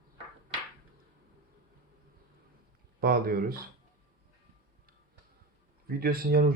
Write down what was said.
Bağlıyoruz. Video sinyal.